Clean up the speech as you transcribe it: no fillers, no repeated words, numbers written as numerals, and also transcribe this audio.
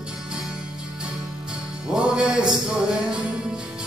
Wo gehst du hin?